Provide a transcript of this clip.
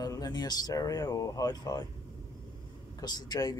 Linear stereo or hi-fi, because the JVC.